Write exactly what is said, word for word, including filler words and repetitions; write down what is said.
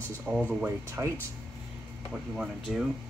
This is all the way tight. What you want to do